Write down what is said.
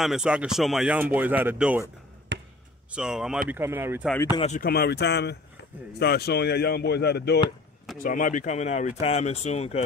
So I can show my young boys how to do it. So I might be coming out of retirement. You think I should come out of retirement? Yeah. Start showing your young boys how to do it? So I might be coming out of retirement soon because.